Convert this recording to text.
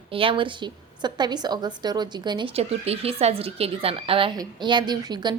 यावर्षी 27 ऑगस्ट रोजी गणेश चतुर्थी ही साजरी केली जाणार आहे. या दिवशी.